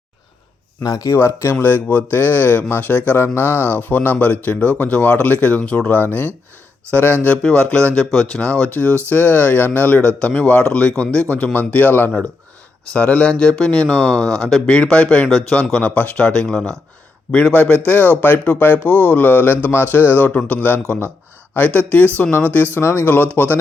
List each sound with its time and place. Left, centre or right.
0.8 s speech: left
1.1 s a man's voice: left
10.1 s a man's voice: centre
22.8 s speech: left